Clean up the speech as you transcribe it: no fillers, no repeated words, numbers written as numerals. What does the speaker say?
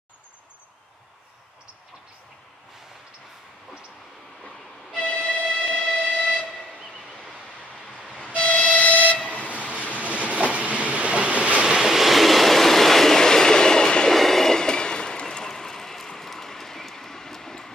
(no speech)